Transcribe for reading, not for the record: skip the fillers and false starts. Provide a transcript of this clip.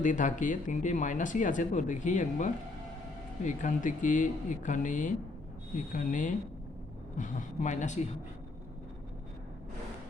থাকে, তিনটে মাইনাসই আছে তো, দেখি একবার, এখান থেকে এখানে, এখানে, মাইনাসই হবে।